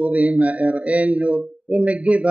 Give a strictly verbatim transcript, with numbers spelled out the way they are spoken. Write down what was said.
אראנו ומגבעה.